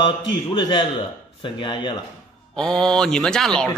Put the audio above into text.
地主的宅子分给俺爷了。哦，你们家老。